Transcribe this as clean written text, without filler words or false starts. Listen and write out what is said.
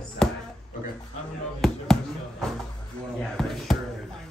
Okay. I don't know if you. Yeah, right. Sure.